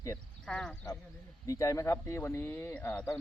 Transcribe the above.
7 ค่ะ ครับ ดีใจไหมครับที่วันนี้ตั้ง